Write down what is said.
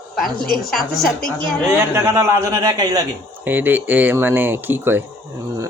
পারলে সাথে সাথে কি আর এই একটা কাঁঠাল আজানের একাই লাগে। এটা মানে কি কয়?